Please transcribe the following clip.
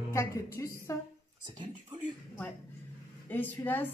Cactus. Ça donne du volume. Ouais. Et celui-là,